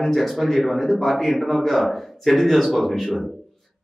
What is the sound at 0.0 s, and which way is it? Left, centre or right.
A man's voice, centre.